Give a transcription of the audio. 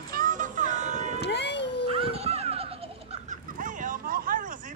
Hey, Elmo. Hi, Rosita.